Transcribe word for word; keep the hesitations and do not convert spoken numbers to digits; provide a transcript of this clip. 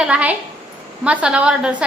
आहे मसाला ऑर्डर.